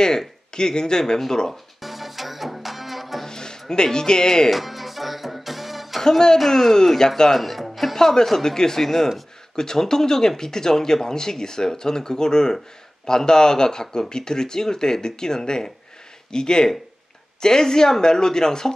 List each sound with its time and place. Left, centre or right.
0.5 s speech: left
1.5 s music: centre
3.3 s speech: left
4.5 s music: centre
6.0 s speech: left
6.3 s speech: centre
7.3 s music: centre
7.9 s speech: centre